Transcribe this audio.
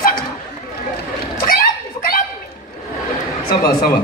Ça va, ça va.